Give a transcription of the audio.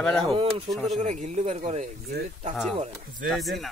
এমন সুন্দর করে ঘিল্লু বের করে, ঘিল্লু টাচই করে না।